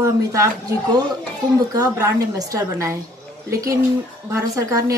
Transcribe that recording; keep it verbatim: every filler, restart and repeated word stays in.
अमिताभ जी को कुंभ का brand ambassador बनाए, लेकिन भारत सरकार ने।